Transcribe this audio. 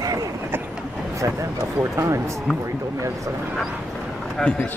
Sat down about 4 times before he told me I had to sit down.